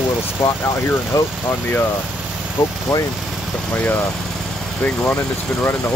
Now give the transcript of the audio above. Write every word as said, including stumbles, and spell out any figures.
Little spot out here in Hope on the uh, Hope Plain. Got my uh, thing running. It's been running the whole.